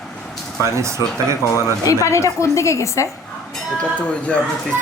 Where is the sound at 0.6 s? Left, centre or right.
Right.